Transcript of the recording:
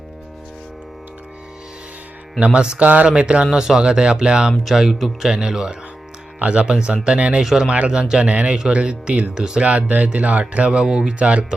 नमस्कार मित्रांनो, स्वागत आहे आपल्या आमच्या यूट्यूब चॅनलवर. आज आपण संत ज्ञानेश्वर महाराजांच्या ज्ञानेश्वरीतील दुसऱ्या अध्यायातील 18व्या ओवीचा अर्थ.